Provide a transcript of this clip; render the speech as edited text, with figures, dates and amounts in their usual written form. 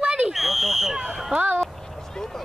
Ready. Go, go, go. Oh.